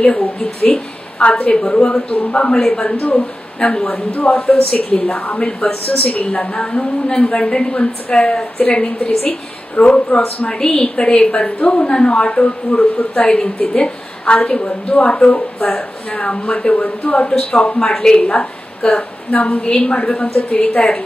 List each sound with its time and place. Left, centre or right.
0.0 s a woman's voice: left
3.0 s a woman's voice: left
3.5 s speech: left
3.9 s a woman's voice: left
17.7 s a woman's voice: centre
19.3 s a woman's voice: left
19.6 s a woman's voice: left